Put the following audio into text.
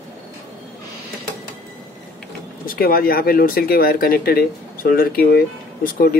उसके बाद यहाँ पे लोड सेल के वायर कनेक्टेड है, सोल्डर किए हुए, उसको।